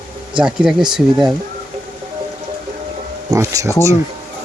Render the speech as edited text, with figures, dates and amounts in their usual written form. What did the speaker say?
জাকি রাখে সুবিধা হবে। আচ্ছা। ফুল।